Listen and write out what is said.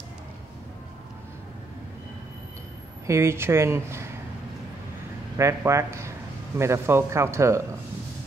Heavy Train, Red Wax, Metaphor Counter.